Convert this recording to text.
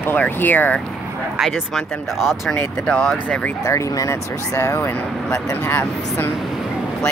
People are here. I just want them to alternate the dogs every 30 minutes or so and let them have some play.